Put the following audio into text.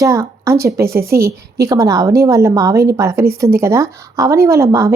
అని చెప్పేసేసి ఇక మన అవని వాళ్ళ మావయ్యని పలకరిస్తుంది కదా. అవని వాళ్ళ మావయ్య.